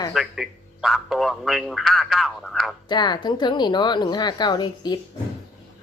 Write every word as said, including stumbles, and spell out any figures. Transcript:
เลขติดสามตัวหนึ่งห้าเก้านะครับ จ้าถึงๆนี่เนาะหนึ่งห้าเก้าเลขติด